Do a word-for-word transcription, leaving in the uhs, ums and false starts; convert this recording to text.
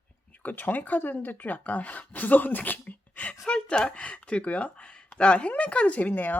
그 정의 카드인데 좀 약간 무서운 느낌이 살짝 들고요. 자, Hangman 카드 재밌네요.